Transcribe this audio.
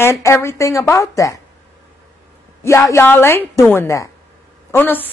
And everything about that. Y'all ain't doing that. Unu.